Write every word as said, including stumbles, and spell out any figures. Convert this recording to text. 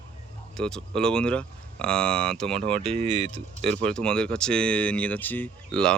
তো চলো বন্ধুরা, তো মোটামুটি এরপরে তোমাদের কাছে নিয়ে যাচ্ছি লাল।